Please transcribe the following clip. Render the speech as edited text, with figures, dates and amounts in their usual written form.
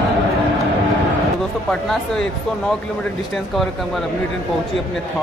तो दोस्तों पटना से 109 kilometre distance cover कर अपनी ट्रेन पहुंची अपने।